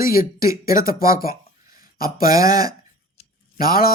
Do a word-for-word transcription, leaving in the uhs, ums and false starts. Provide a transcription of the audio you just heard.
எட்டு இடத்த பார்க்கும். அப்போ நாலா.